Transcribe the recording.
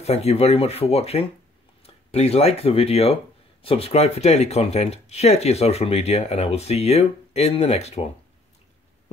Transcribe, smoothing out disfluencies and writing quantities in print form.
Thank you very much for watching. Please like the video, subscribe for daily content, share to your social media, and I will see you in the next one.